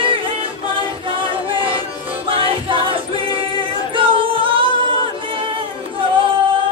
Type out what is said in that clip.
In my heart will go on and on.